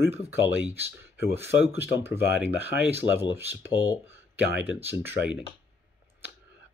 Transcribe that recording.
Group of colleagues who are focused on providing the highest level of support, guidance and training.